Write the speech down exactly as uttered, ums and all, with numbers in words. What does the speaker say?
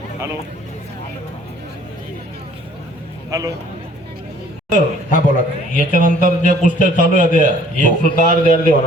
Hello hello हा, बोला. याच्यानंतर ज्या कुस्त्या चालू आहेत त्या एक सुद्धा अर्धे अर्धे होणार.